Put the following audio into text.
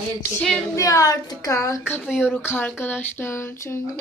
Şimdi artık kapıyoruz arkadaşlar. Çünkü.